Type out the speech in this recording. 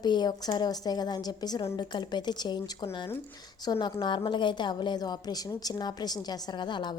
ఒకసారి వస్తాయి కదా అని చెప్పేసి రెండు కలిపి అయితే చేయించుకున్నాను. సో నాకు నార్మల్గా అయితే అవ్వలేదు ఆపరేషన్, చిన్న ఆపరేషన్ చేస్తారు కదా అలా.